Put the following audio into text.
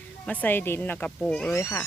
มาใส่ดินแล้วก็ปลูกเลยค่ะ